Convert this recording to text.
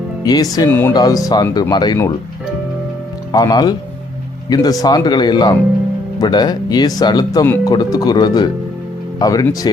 இயேசுவின் மூன்றாவது சான்று மறைநூல். ஆனால் இந்த சான்றுகளை எல்லாம் விட இயேசு அழுத்தம் கொடுத்து கூறுவது அவரின்.